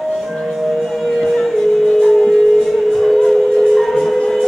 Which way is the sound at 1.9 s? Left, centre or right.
Centre.